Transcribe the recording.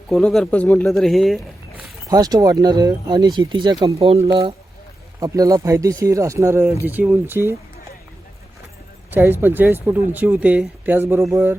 Conocarpus म्हटलं तर हे फास्ट वाढणारं आणि शेतीच्या कंपाऊंडला आपल्याला फायदेशीर असणारं, ज्याची उंची 40-45 फूट उंची होते. त्याचबरोबर.